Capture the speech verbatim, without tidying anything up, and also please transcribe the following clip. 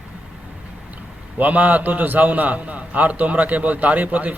ওয়ামা তুজজাউনা, আর তোমরা কেবল তারই প্রতি।